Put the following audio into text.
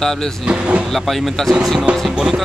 Y la pavimentación, sino se involucra.